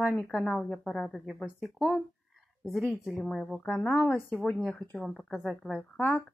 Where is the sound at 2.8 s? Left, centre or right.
Right.